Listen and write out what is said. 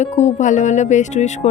খুব ভালো ভালো বেস্ট উইশ।